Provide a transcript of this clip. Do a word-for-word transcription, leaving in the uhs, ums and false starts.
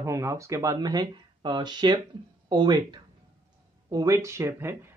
होगा। उसके बाद में है शेप ओवेट, ओवेट शेप है।